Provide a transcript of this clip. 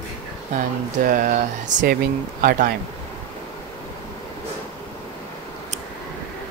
and saving our time.